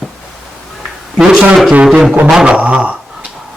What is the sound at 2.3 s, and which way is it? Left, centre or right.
Speech, centre.